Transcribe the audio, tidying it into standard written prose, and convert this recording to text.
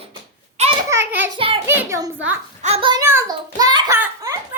Evet arkadaşlar, videomuza abone olup like atmayı.